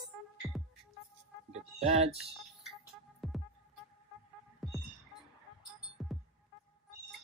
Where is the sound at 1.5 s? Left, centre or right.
Centre.